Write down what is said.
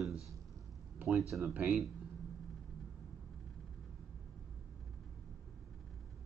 Points in the paint.